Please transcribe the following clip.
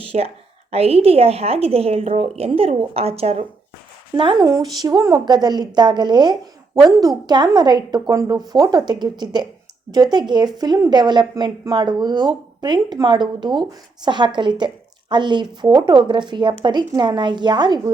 ವಿಷಯ. ಐಡಿಯಾ ಹೇಗಿದೆ ಹೇಳ್ರೋ ಎಂದರು ಆಚಾರ್ರು. ನಾನು ಶಿವಮೊಗ್ಗದಲ್ಲಿದ್ದಾಗಲೇ ಒಂದು ಕ್ಯಾಮರಾ ಇಟ್ಟುಕೊಂಡು ಫೋಟೋ ತೆಗೆಯುತ್ತಿದ್ದೆ. ಜೊತೆಗೆ ಫಿಲ್ಮ್ ಡೆವಲಪ್ಮೆಂಟ್ ಮಾಡುವುದು, ಪ್ರಿಂಟ್ ಮಾಡುವುದು ಸಹ ಕಲಿತೆ. ಅಲ್ಲಿ ಫೋಟೋಗ್ರಫಿಯ ಪರಿಜ್ಞಾನ ಯಾರಿಗೂ.